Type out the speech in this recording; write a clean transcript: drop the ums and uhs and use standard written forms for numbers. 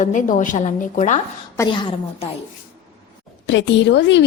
దోషాలన్నీ కూడా పరిహారం అవుతాయి. ప్రతిరోజు ఈ